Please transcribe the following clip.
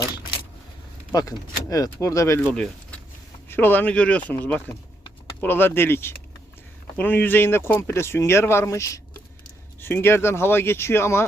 Bakın, evet, burada belli oluyor. Şuralarını görüyorsunuz, bakın. Buralar delik. Bunun yüzeyinde komple sünger varmış. Süngerden hava geçiyor ama